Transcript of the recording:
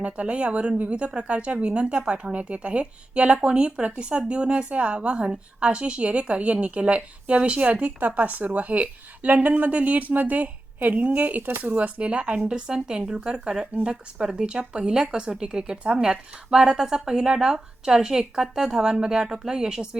आलं. यावरून विविध प्रकारच्या विनंत्या पाठवण्यात येत आहे. याला कोणीही प्रतिसाद देऊ नये असे आवाहन आशिष येरेकर यांनी केलंय. याविषयी अधिक तपास सुरू आहे. लंडनमध्ये लीड्समध्ये हेडलिंगे इथं सुरू असलेल्या अँडरसन तेंडुलकर करंडक स्पर्धेच्या पहिल्या कसोटी क्रिकेट सामन्यात भारताचा पहिला डाव 471 धावांमध्ये आटोपला. यशस्वी.